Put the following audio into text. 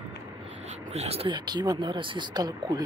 Pues ya estoy aquí, banda, ahora sí está lo cool.